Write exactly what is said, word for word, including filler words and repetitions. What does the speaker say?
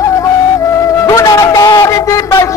गुनाहगार दी।